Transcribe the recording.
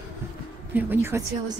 Я бы не хотела.